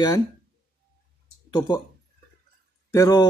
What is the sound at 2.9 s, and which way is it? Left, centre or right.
Speech, centre.